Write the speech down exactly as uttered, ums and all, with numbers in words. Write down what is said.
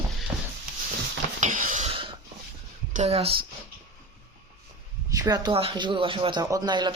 Teraz światła, źródła światła od najlepszego.